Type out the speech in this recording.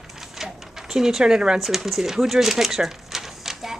Can you turn it around so we can see it? Who drew the picture? That.